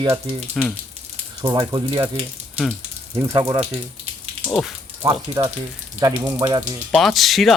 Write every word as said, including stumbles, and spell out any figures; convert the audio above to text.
আছে, হুম। সুরমাই ফজলি আছে, হুম। হিমসাগর আছে, ওফ, পাঁচ শিরা আছে, জালি মুম্বাই আছে। পাঁচ শিরা।